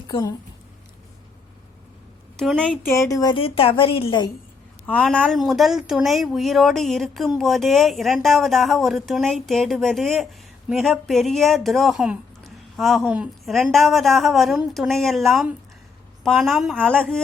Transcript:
துணை தேடுவது தவறில்லை. ஆனால் முதல் துணை உயிரோடு இருக்கும் போதே இரண்டாவதாக ஒரு துணை தேடுவது மிக பெரிய துரோகம் ஆகும். இரண்டாவதாக வரும் துணையெல்லாம் பணம், அழகு.